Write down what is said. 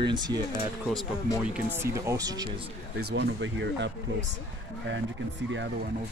Here at Crosspark Mall, you can see the ostriches. There's one over here up close, and you can see the other one over.